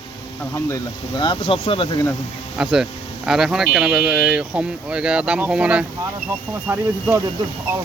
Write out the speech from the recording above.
আলহামদুলিল্লাহ, শুকর। আর তো সবসময় বেচা কিনা আছে। আছে। আর এহন এক্কানা দাম হম নে? আর সবসময় ছাড়ি বেশি তো, যেহেতু।